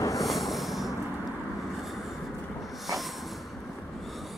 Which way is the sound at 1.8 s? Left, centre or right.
Centre.